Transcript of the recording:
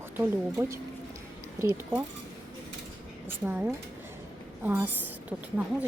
Хто любить, рідко, знаю. А тут на.